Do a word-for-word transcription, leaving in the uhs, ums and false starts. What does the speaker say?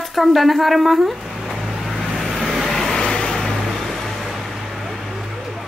Komm, deine Haare machen.